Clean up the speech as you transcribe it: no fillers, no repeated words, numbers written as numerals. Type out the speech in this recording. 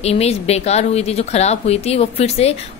Image बेकार हुई थी, जो ख़राब हुई थी, वो फिर से।